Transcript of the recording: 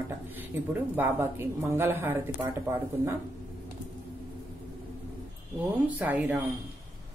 ఇప్పుడు బాబాకి మంగళహారతి పాట పాడుకుందాం. ఓం సాయిరామ్.